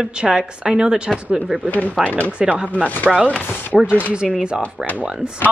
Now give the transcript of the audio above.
Chex. I know that Chex is gluten-free, but we couldn't find them because they don't have them at Sprouts. We're just using these off-brand ones.